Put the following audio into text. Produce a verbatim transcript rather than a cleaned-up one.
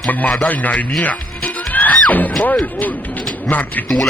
มันมาได้ไงเนี่ย เฮ้ย นั่นอีกตัว